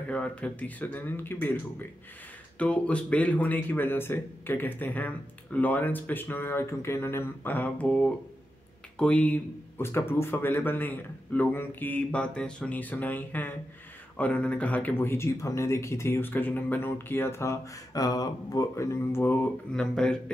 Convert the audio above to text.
और फिर तीसरे दिन इनकी बेल हो गई। तो उस बेल होने की वजह से क्या कहते हैं लॉरेंस बिश्नोई, और क्योंकि इन्होंने वो कोई उसका प्रूफ अवेलेबल नहीं है, लोगों की बातें सुनी सुनाई हैं और उन्होंने कहा कि वही जीप हमने देखी थी, उसका जो नंबर नोट किया था वो नंबर।